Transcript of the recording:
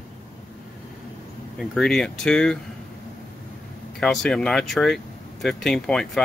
Ingredient 2, calcium nitrate, 15.5